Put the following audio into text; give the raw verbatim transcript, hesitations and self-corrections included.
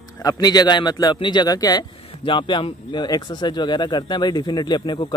अपनी जगह है, मतलब अपनी जगह क्या है जहाँ पे हम एक्सरसाइज वगैरह करते हैं भाई, डेफिनेटली अपने को।